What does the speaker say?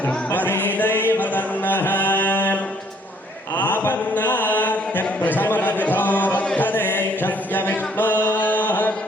పదేదైవ తన్నః ఆపన్నాత్యప్రశమనవిధో వర్ధతే క్షస్య విష్ణోః.